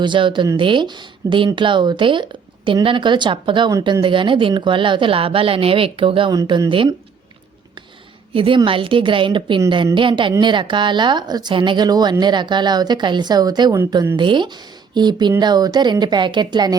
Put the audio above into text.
Use అవుతుంది. దీంట్లో అయితే తినడానికి కూడా చప్పగా ఉంటుంది, కానీ దీనివల్ల అయితే లాభాలు అనేవి ఎక్కువగా ఉంటుంది. ఇది మల్టీ గ్రైండ్ పిండి అండి. అంటే అన్ని రకాల శనగలు అన్ని రకాల అయితే కలిసి అయితే ఉంటుంది. ఈ పిండి అయితే 2 ప్యాకెట్లు అనేవి.